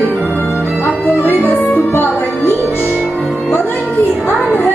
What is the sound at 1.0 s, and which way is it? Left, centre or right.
Music, left.